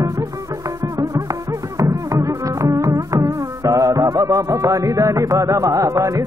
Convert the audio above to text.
స ద ప ప మ ప ని ద ని ప ద మ ప ని.